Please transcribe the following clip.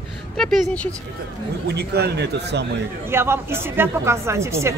трапезничать. Уникальный этот самый. Я вам и себя показать, и всех.